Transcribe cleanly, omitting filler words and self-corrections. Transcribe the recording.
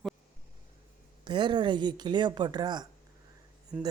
பேரழகி Cleopatra இந்த.